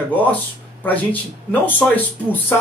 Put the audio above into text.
Negócio para a gente não só expulsar.